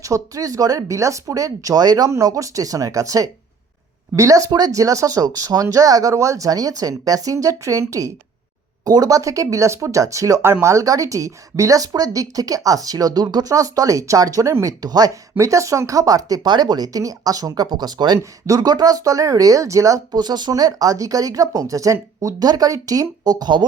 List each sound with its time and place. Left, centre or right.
0.0 s speech: right
2.0 s speech: right
8.8 s speech: right
15.4 s speech: right
18.2 s speech: right